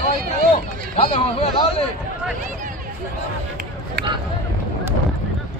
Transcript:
Ahí quedó. Dale, Josué, dale.